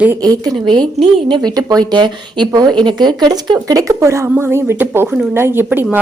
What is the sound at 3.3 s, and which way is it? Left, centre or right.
Speech, right.